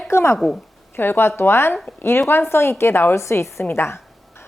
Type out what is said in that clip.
깔끔하고 결과 또한 일관성 있게 나올 수 있습니다.